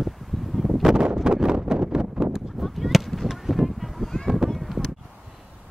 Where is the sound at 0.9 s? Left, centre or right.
Right.